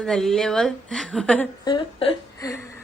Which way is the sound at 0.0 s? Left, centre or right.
Centre.